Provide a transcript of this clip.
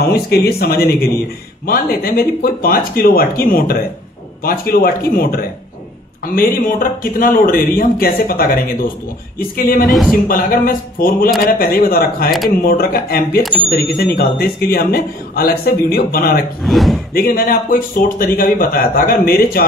हूं इसके लिए समझने के लिए। मान लेते हैं मेरी कोई 5 किलोवाट की मोटर है, 5 किलोवाट की मोटर है। अब मेरी मोटर कितना लोड ले रही है हम कैसे पता करेंगे दोस्तों? इसके लिए मैंने एक सिंपल, अगर मैं फॉर्मूला मैंने पहले ही बता रखा है कि मोटर का एम्पियर किस तरीके से निकालते हैं, इसके लिए हमने अलग से वीडियो बना रखी है। लेकिन मैंने आपको एक शॉर्ट तरीका भी बताया था। अगर मेरे 4